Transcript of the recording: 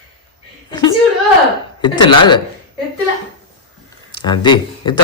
చూడు. ఎత్తు లాగా. ఎత్తులా. అది ఎత్తు.